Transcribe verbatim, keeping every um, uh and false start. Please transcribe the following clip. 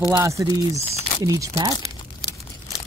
Velocities in each pack.